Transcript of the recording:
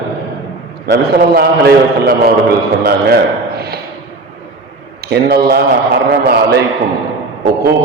நபி ஸல்லல்லாஹு அலைஹி வஸல்லம் அவர்கள் சொன்னாங்க, இன்னல்லாஹ ஹர்ரம அலைக்கும் உகூக்.